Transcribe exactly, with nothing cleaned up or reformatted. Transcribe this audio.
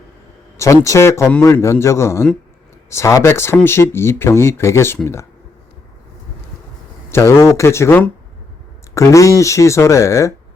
전체 건물 면적은 사백삼십이 평이 되겠습니다. 자, 이렇게 지금 근린 시설에